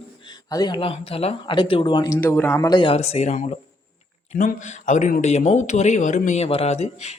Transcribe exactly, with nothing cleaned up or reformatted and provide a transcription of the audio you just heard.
அதை அல்லாஹ் தாலா அடைத்து விடுவான், இந்த ஒரு அமலை யார் செய்கிறாங்களோ. இன்னும் அவரினுடைய மௌத் வரை வறுமையே வராது.